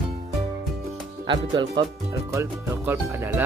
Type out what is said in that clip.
Apa itu al-qalb? Al-qalb adalah